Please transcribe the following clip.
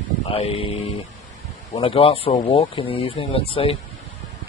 When I go out for a walk in the evening, let's say,